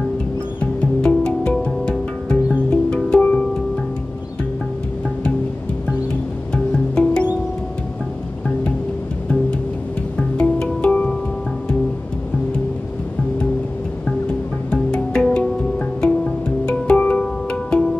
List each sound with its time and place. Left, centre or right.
0.6 s music: centre
2.7 s music: centre
6.5 s music: centre
10.3 s music: centre
14.7 s music: centre